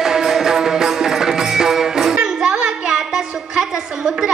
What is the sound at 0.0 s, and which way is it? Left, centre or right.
Music, centre.